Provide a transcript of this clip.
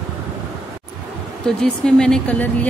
तो जिसमें मैंने कलर लिया।